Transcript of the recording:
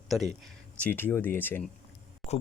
দপ্তরে চিঠিও দিয়েছেন। খুব।